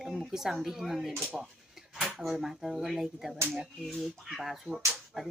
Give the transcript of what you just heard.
ꯃꯨꯛꯀꯤ ꯆꯥꯡꯗꯤ ꯍꯤꯡꯉꯝꯃꯦꯕꯀꯣ꯫ ꯑꯗꯣ ꯑꯗꯨꯃꯥꯏꯅ ꯇꯧꯔꯒ ꯂꯩꯈꯤꯗꯕꯅꯦ ꯑꯩꯈꯣꯏꯒꯤ ꯕꯥꯁꯨ꯫ ꯑꯗꯨ꯫